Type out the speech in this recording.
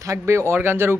থাকবে অর্গানজার।